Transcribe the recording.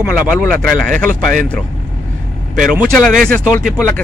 Como la válvula traila, déjalos para adentro. Pero muchas las veces todo el tiempo la que